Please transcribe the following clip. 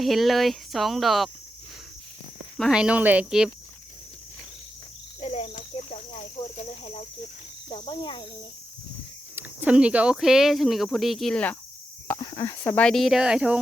เห็นเลยสองดอก มาให้น้องแหล่เก็บ เอื้อยแหล่มาเก็บดอกใหญ่โพด ก็เลยให้ลาวเก็บดอกบักใหญ่หนึ่งนี่ ส่ำนี้ก็โอเค ส่ำนี้ก็พอดีกินแล้ว สบายดีเด้ออ้ายทง